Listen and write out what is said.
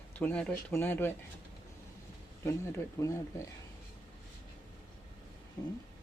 ถูหน้าด้วย ถูหน้าด้วย ถูหน้าด้วย ถูหน้าด้วย